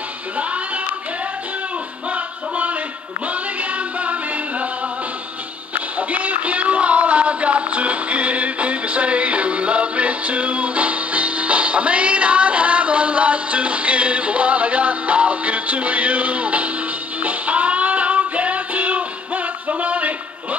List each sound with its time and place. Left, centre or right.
0.4 s music: right
2.0 s music: right
5.9 s a sound: right
17.2 s music: right